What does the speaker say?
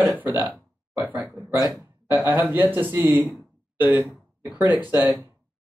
For that, quite frankly, right? I have yet to see the critics say,